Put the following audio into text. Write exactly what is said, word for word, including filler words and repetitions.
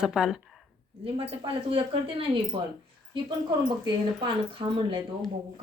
पाला. लिंबाच्या पाल्याचं उद्या करते ना. ही पण ही पण करून बघते. ह्यानं पानं खा म्हणलाय तो, बघू.